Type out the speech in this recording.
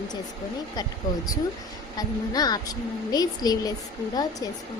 చేసుకొని కట్టుకోవచ్చు. అది మన ఆప్షన్ అండి. స్లీవ్లెస్ కూడా చేసుకొని.